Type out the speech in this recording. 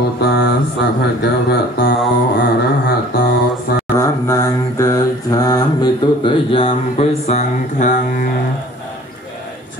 tassa bhagavato arahato saraṇaṃ gacchāmi. Dutiyampi saṅghaṃ